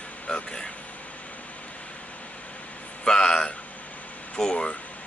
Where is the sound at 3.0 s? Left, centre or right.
Centre.